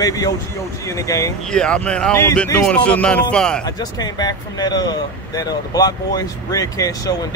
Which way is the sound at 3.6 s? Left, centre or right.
Centre.